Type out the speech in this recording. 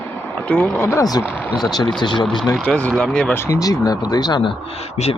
A tu od razu zaczęli coś robić. No i to jest dla mnie właśnie dziwne, podejrzane. Mi się